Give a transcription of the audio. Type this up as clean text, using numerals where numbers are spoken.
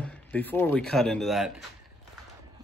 Before we cut into that,